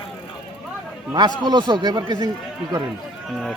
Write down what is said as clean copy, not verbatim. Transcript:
মাছ কলস হোক, এবার কেসিং কি করেন?